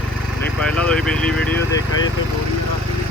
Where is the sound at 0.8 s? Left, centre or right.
Centre.